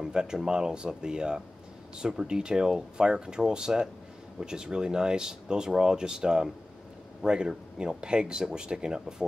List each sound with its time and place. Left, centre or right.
0.0 s speech: centre